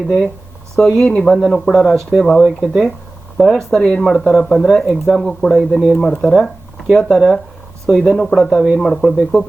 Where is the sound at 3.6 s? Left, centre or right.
Centre.